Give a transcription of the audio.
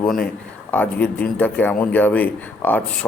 জীবনে আজকের দিনটা কেমন যাবে? আজ।